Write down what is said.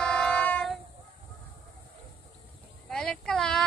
Violet colour.